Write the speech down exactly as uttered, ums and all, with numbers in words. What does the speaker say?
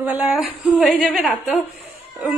বেলা হয়ে যাবে, রাতও।